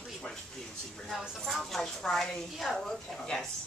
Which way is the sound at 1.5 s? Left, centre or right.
Centre.